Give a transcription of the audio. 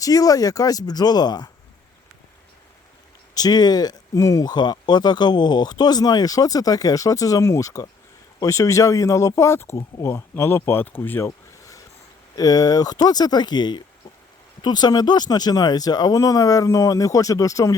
Тіла якась бджола. Чи муха, отакового. Хто знає, що це таке, що це за мушка? Ось я взяв її на лопатку. О, на лопатку взяв. Хто це такий? Тут саме дощ починається, а воно, напевно, не хоче дощом.